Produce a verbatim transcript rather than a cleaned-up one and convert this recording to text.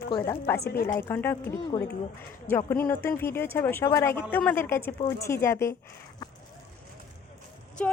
করে দাও, পাশে বেল আইকনটাও ক্লিক করে দিও। যখনই নতুন ভিডিও ছাড়বো সবার আগে তোমাদের কাছে পৌঁছে যাবে।